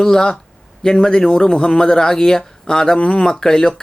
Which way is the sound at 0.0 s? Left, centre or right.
Centre.